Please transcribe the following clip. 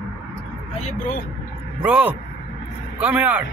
आइए bro. Bro come here.